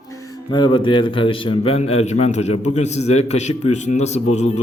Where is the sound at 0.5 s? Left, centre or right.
Centre.